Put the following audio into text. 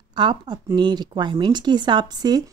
आप अपने रिक्वायरमेंट्स के हिसाब से।